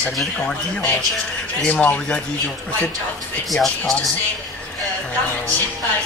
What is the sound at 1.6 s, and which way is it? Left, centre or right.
Speech, left.